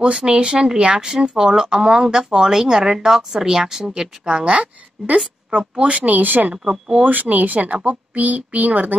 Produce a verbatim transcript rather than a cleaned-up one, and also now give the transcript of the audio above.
Proportionation reaction follow among the following redox reaction கேட்டிருக்காங்க. டிஸ்ப்ரொபோர்ஷனேஷன், proportionation அப்போ B பின்னு வருதுங்க.